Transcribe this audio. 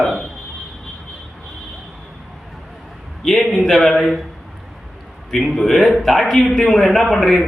ஏன் இந்த வேலை? பின்பு தாக்கிவிட்டு இவங்க என்ன பண்றீங்க?